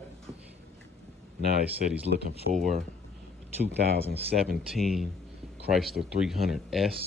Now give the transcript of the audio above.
Now he said he's looking for 2017 Chrysler 300S.